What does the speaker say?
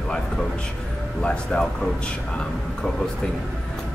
Life coach, lifestyle coach. I'm co-hosting.